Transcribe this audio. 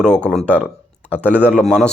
ఒకరు ఉంటారు. ఆ తల్లిదండ్రుల మనసు.